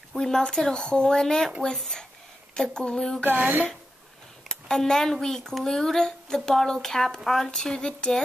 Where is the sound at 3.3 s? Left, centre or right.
Right.